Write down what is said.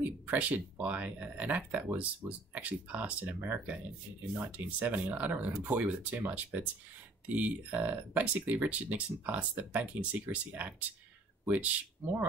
Pressured by an act that was actually passed in America in 1970. And I don't really want to bore you with it too much, but basically Richard Nixon passed the Banking Secrecy Act, which more